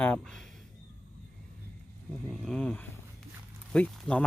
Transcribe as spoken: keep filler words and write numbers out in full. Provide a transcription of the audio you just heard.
ครับ อื้อหือ เฮ้ยหน่อ